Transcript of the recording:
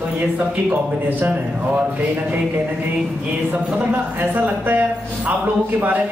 तो ये सब की कॉम्बिनेशन है और कहीं ना कहीं ये सब मतलब ना ऐसा लगता है यार आप लोगों के बारे में।